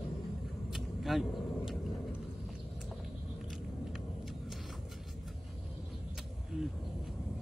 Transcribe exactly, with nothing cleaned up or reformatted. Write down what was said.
Đây. Ừ.